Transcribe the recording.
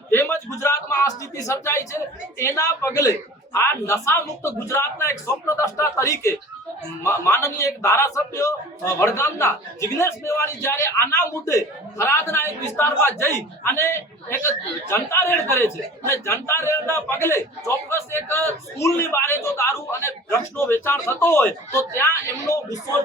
તેમજ ગુજરાતમાં આ સ્થિતિ સર્જાઈ છે. એના પગલે આ નશા મુક્ત ગુજરાતના એક સ્વપ્નદ્રષ્ટા તરીકે માનનીય એક ધારાસભ્ય વડગામના જિગ્નેશ મેવાણી જ્યારે આના મુદ્દે થરાદના એક વિસ્તારમાં જઈ અને એક જનતા રેડ કરે છે અને જનતા રેડના પગલે ચોક્કસ એક સ્કૂલની બહાર જો દારૂ અને ડ્રગ્સનો વેચાણ થતો હોય તો ત્યાં એમનો ગુસ્સો.